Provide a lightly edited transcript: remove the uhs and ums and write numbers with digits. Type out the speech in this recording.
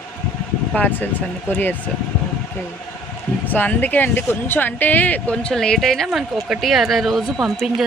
Parcels అన్ని couriers. Okay, so అందుకే అండి కొంచెం అంటే కొంచెం లేట్ అయినా మనకు ఒకటి అర రోజు పంపించే.